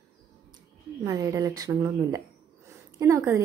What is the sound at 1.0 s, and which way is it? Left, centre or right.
A woman's voice, centre.